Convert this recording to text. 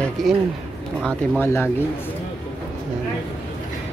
Check-in ang ating mga luggage. Yan.